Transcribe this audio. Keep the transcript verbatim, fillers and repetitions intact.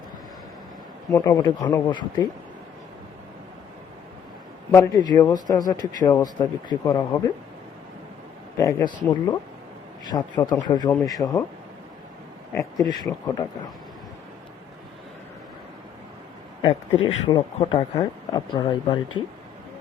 মোটামুটি ঘনবসতি। বাড়িটি যে অবস্থায় আছে ঠিক সে অবস্থায় বিক্রি করা হবে। প্যাকেজ মূল্য সাত শতাংশ জমি সহ একত্রিশ লক্ষ টাকা। একত্রিশ লক্ষ টাকায় আপনারা এই বাড়িটি।